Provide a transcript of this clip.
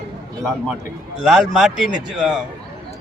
લાલ માટી. લાલ માટીને.